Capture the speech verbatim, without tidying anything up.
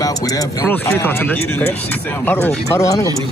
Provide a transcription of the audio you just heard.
프로 스케이터 같은데? 그래? 바로 바로 하는 거.